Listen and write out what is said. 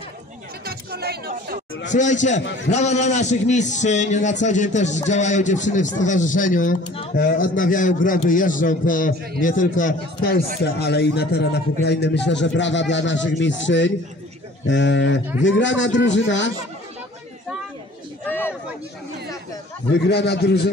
Czytać kolejno kto. Słuchajcie, brawa dla naszych mistrzyń. Na co dzień też działają dziewczyny w stowarzyszeniu, odnawiają groby, jeżdżą po nie tylko Polsce, ale i na terenach Ukrainy. Myślę, że brawa dla naszych mistrzyń. Wygrana drużyna. Wygrana drużyna.